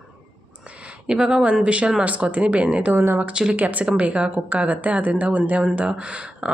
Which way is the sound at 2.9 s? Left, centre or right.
Right.